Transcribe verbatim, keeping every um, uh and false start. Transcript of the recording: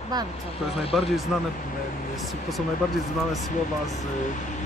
Bardzo. To jest najbardziej znane, to są najbardziej znane słowa z